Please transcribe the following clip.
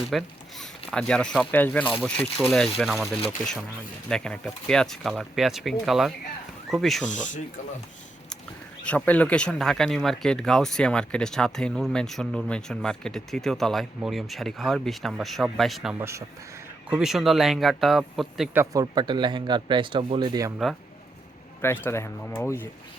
ফেলবেন। আর যারা শপে আসবেন অবশ্যই চলে আসবেন আমাদের লোকেশন অনুযায়ী। দেখেন একটা পেঁয়াজ কালার, পেঁয়াজ পিঙ্ক কালার, খুবই সুন্দর। শপের location Dhaka new market, Gausia মার্কেটের সাথে নূর ম্যানশন, নূর ম্যানশন মার্কেটের তৃতীয় তলায় মরিয়ম শাড়ি ঘর, 20 number shop, 22 number shop. খুবই সুন্দর লেহেঙ্গাটা, প্রত্যেকটা ফোর পার্টের লেহেঙ্গার প্রাইসটা বলে দিই আমরা। প্রাইসটা দেখেন মামা, ওই যে।